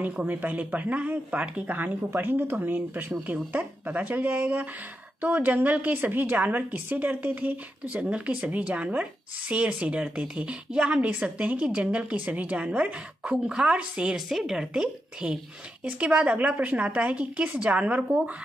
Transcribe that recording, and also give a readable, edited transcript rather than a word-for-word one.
को हमें पहले पढ़ना है। पाठ की कहानी को पढ़ेंगे तो हमें इन प्रश्नों के उत्तर पता चल जाएगा। तो जंगल के सभी जानवर किससे डरते थे? तो जंगल के सभी जानवर शेर से डरते थे, या हम लिख सकते हैं कि जंगल के सभी जानवर खूंखार शेर से डरते थे। इसके बाद अगला प्रश्न आता है कि किस जानवर को